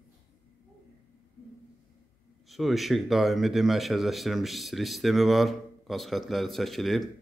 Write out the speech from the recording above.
Su, işıq daimidir, mərkəzləşdirilmiş istilik sistemi var. Qaz xətləri çəkilib.